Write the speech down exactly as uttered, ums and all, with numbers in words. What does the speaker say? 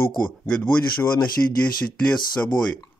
Руку. Говорит, будешь его носить десять лет с собой.